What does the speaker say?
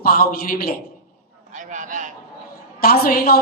ဘာကိုရွေးမလဲ။ ဒါဆိုရင်တော့